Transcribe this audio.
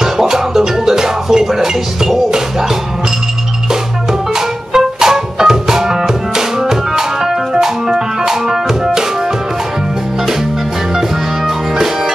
Want aan de ronde tafel werd het list voorbereid.